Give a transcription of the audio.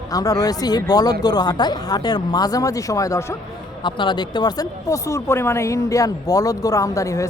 আমরা রয়েছি বলদ গরু হাটায়। হাটের মাঝামাঝি সময় দর্শক আপনারা দেখতে পাচ্ছেন প্রচুর পরিমাণে ইন্ডিয়ান বলদ গরু আমদানি হয়েছে।